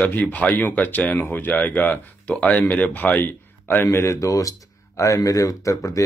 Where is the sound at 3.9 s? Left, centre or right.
Left.